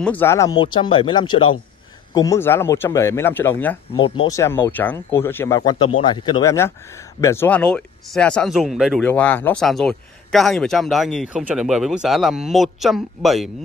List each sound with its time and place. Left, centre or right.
0.0 s speech: centre
3.9 s speech: left; by 13.5 s centre